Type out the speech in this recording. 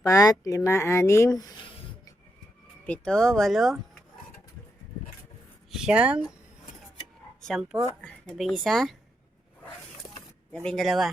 4, 5, 6, 7, 8, 9, 10, 11, 12.